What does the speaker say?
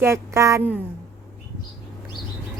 จกัน